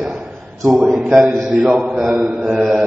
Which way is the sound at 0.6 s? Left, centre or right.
Centre.